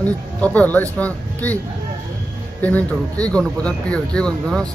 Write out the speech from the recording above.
अनि तपाईहरुलाई यसमा केही पेमेन्टहरू केही गर्नु पर्दैन, पेहरू केही गर्नु पर्दैन।